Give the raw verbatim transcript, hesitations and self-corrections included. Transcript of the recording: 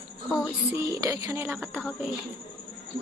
ও C, এটা এখানে লাগাতে হবে।